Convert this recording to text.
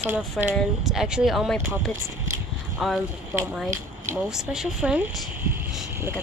From a friend. Actually, all my poppets are from my most special friend. Look at